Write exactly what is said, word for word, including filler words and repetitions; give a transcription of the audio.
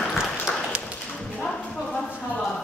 Мераб Скалатский.